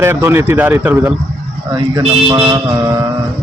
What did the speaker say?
ಯಾರು ಧ್ವನಿ ಎತ್ತಿದ್ದಾರೆ ಈ ಥರ ವಿಧದಲ್ಲಿ? ಈಗ ನಮ್ಮ.